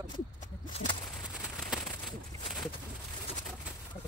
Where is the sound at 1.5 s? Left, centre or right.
Centre.